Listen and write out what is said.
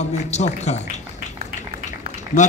Wametoka.